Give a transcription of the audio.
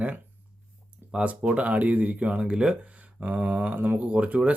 Passport add ചെയ്തിരിക്കുകയാണെങ്കിൽ നമുക്ക് കുറച്ചുകൂടെ.